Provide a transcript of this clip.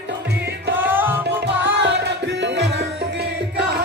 तुम्ही को मुबारक।